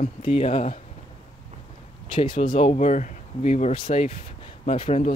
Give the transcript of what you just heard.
The chase was over. We were safe. My friend was.